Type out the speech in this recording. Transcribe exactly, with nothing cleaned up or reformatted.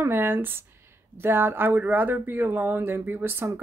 Comments that I would rather be alone than be with some